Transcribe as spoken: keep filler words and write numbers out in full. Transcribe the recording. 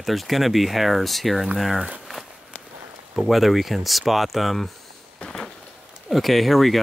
There's gonna be hairs here and there, but whether we can spot them. Okay, here we go.